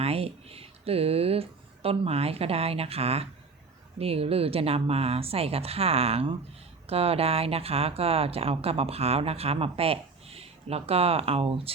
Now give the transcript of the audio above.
หรือต้นไม้ก็ได้นะคะ หรือจะนำมาใส่กระถางก็ได้นะคะ ก็จะเอากับมะพร้าวนะคะมาแปะ แล้วก็เอา